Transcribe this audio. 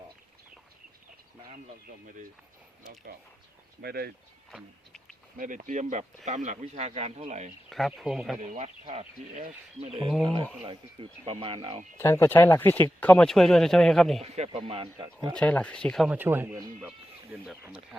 น้ำเราก็ไม่ได้เตรียมแบบตามหลักวิชาการเท่าไหร่ ครับผมครับ ไม่ได้วัดค่า pH ไม่ได้ โอ้ อะไรเท่าไหร่ก็คือประมาณเอา อาจารย์ก็ใช้หลักฟิสิกส์เข้ามาช่วยด้วยนะใช่ไหมครับนี่ แค่ประมาณจาก โอ้ใช้หลักฟิสิกส์เข้ามาช่วย เหมือนแบบเรียนแบบธรรมชาติ